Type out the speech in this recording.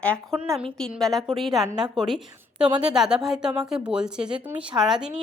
এখন না আমি তিন বেলা করেই রান্না করি। তোমাদের দাদাভাই তো আমাকে বলছে যে তুমি সারাদিনই।